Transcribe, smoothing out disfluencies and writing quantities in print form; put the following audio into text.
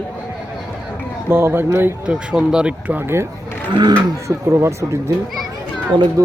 মামা ভাগ্নে একটু সন্ধ্যার একটু আগে, শুক্রবার ছুটির দিন, অনেক দূর।